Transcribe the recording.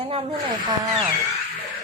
นะนำให้หน่อยค่ะ